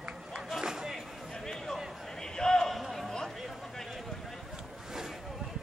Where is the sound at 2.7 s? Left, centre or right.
Centre.